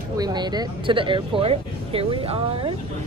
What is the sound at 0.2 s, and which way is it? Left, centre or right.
Speech, centre.